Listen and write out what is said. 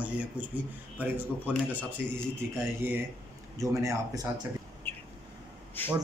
या कुछ भी, पर इसको खोलने का सबसे इजी तरीका है ये है जो मैंने आपके साथ। और।